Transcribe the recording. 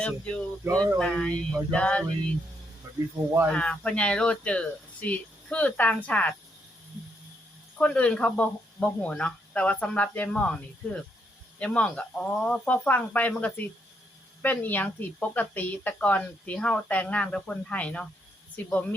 Love you. Darling, my darling, my beautiful wife. พ่อใหญ่โรเจอร์สิคือต่างชาติ คนอื่นเขาบ่ฮู้เนาะแต่ว่าสำหรับยายหมองนี่คือยายหมองก็อ๋อพอฟังไปมันก็สิเป็นอีหยังที่ปกติ แต่ก่อนที่เฮาแต่งงานกับคนไทยเนาะสิบ่มี